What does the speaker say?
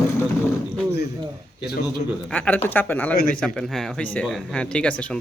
এটা নতুন করে দেন। আর একটু চাপেন আলামিন ভাই, চাপেন। হ্যাঁ, হয়েছে। হ্যাঁ, ঠিক আছে, সুন্দর।